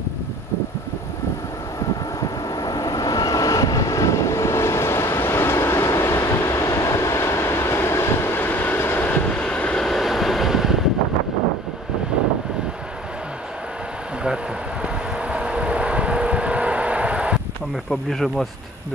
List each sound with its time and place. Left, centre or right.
2.6 s vehicle: left
9.2 s vehicle: centre
9.8 s vehicle: centre
15.1 s vehicle: centre